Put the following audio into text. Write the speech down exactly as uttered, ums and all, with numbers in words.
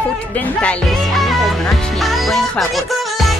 חוט דנטלי. סיימנו את ההזמנה שנייה, בואי נלך להראות.